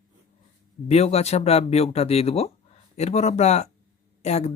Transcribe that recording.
বিয়োগ আছে, আমরা বিয়োগটা দিয়ে দেবো। এরপর আমরা 1।